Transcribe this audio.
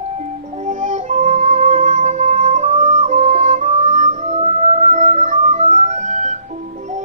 (no speech)